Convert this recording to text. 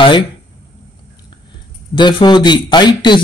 Therefore, the height is